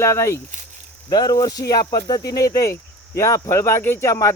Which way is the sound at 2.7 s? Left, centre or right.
Left.